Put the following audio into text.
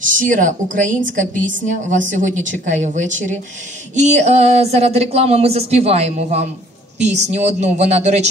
Щира українська пісня вас сьогодні чекає ввечері. І заради реклами ми заспіваємо вам пісню одну. Вона, до речі,